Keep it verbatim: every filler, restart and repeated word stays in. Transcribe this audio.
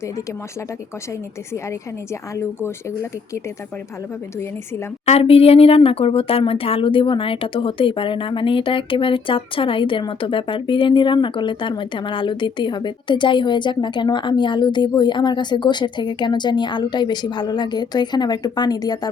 তো এদিকে মশলাটাকে কষাই নিতেছি। আর এখানে যে আলু গোশ এগুলাকে কেটে তারপরে ভালোভাবে ধুয়ে নিছিলাম। আর বিরিয়ানি রান্না করব, তার মধ্যে আলু দিব না, এটা তো হতেই পারে না। মানে এটা একেবারে চাঁদ ছাড়া ঈদের মতো ব্যাপার। বিরিয়ানি রান্না করলে তার মধ্যে আমার আলু দিতেই হবে, তো যাই হয়ে যাক না কেন আমি আলু দিবই। আমার কাছে গোশের থেকে কেন জানি আলুটাই বেশি ভালো লাগে। তো এখানে আবার একটু পানি দিয়া তার।